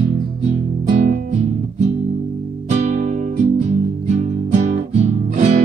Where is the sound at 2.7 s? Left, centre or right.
Right.